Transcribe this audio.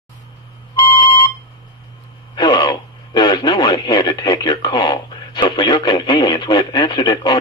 Hello, there is no one here to take your call, so for your convenience we have answered it.